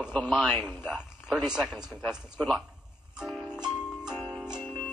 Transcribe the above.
Of the mind. 30 seconds, contestants. Good luck.